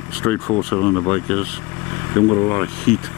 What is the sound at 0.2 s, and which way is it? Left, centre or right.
Speech, left.